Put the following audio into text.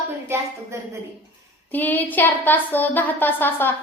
चॉकलेटी असतो गरगरीत. ती 4 तास 10 तास असा.